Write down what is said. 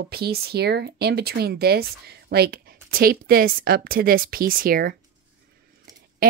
Piece here in between this, like tape this up to this piece here.